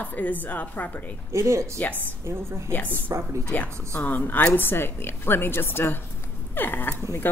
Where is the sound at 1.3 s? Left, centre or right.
Right.